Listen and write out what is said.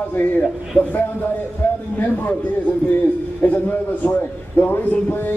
Here. The founding member of Gears and Beers is a nervous wreck. The reason being.